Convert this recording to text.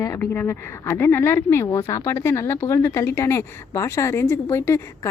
அப்படிங்கிறாங்க. அதே நல்லா இருக்குமே, உன் சாப்பாடத்தை நல்லா புகழ்ந்து தள்ளிட்டானே, பாஷா ரேஞ்சுக்கு போயிட்டு.